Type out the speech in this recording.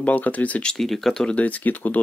Рыбалка 34, который дает скидку до